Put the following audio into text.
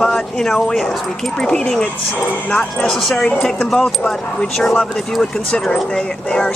But, you know, yes, we keep repeating it's not necessary to take them both, but we'd sure love it if you would consider it. They are